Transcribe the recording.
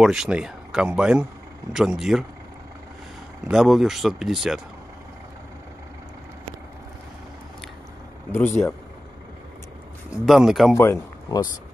Уборочный комбайн John Deere W650. Друзья, данный комбайн у нас